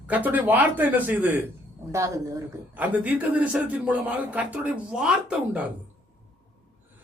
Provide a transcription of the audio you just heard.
கர்த்தருடைய வார்த்தை என்ன செய்யுது? உண்டாகுது அவருக்கு. அந்த தீர்க்க தரிசனத்தின் மூலமாக கர்த்தருடைய வார்த்தை உண்டாகுது.